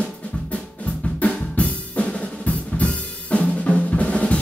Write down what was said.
(no speech)